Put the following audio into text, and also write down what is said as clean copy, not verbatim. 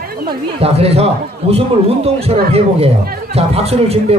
자, 그래서 웃음을 운동처럼 해보게요. 자, 박수를 준비해.